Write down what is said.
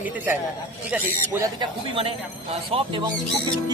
নিতে চায় না, ঠিক আছে। এই প্রজাতিটা খুবই মানে সফট এবং খুব।